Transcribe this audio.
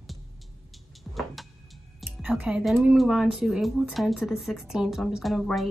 Okay, then we move on to April 10th to the 16th. So I'm just gonna write.